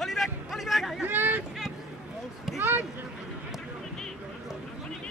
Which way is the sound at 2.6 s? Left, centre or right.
Right.